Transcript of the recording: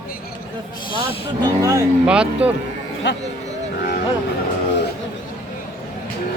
72।